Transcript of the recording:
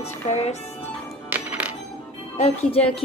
First. Okie dokie.